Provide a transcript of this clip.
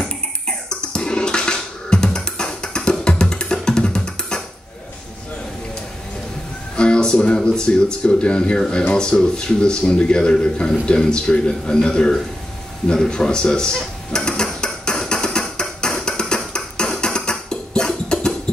I also have, let's see, let's go down here. I also threw this one together to kind of demonstrate another process.